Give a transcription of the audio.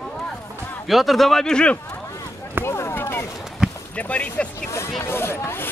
Петр, давай бежим! Для Бориса скидка 2 минуты.